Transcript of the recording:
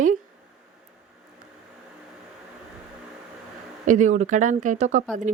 ఇది ఉడకడానికైతే ఒక 10